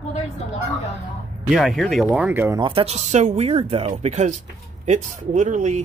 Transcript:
Well, there's an alarm going off. Yeah, I hear the alarm going off. That's just so weird, though, because it's literally...